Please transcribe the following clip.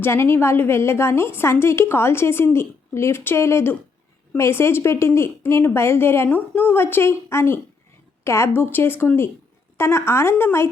జనని వాళ్ళు వెళ్ళగానే సంజయ్కి కాల్ చేసింది. లిఫ్ట్ చేయలేదు. మెసేజ్ పెట్టింది, నేను బయలుదేరాను, నువ్వు వచ్చేయ్ అని. క్యాబ్ బుక్ చేసుకుంది. తన ఆనందం.